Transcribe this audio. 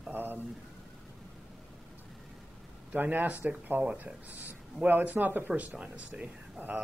Dynastic politics. Well, it's not the first dynasty.